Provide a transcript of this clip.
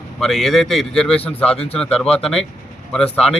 మరి ఏదైతే రిజర్వేషన్ సాధించిన తర్వాతనే మరి స్థానిక.